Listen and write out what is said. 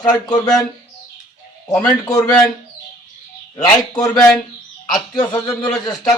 Subscribe করবেন, comment করবেন, like করবেন, আত্মীয় স্বজনদের চেষ্টা।